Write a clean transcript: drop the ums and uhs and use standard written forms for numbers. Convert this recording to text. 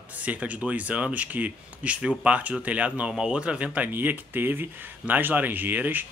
Cerca de 2 anos, que destruiu parte do telhado, não, uma outra ventania que teve nas Laranjeiras.